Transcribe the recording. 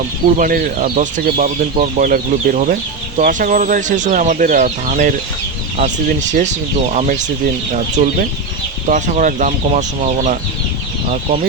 কুরবানির 10 থেকে 12 দিন পর ব্রয়লারগুলো বের হবে। তো আশা করা যায় সে সময় আমাদের ধানের সিজন শেষ, কিন্তু আমের সিজন চলবে। তো আশা করা দাম কমার সম্ভাবনা কমই।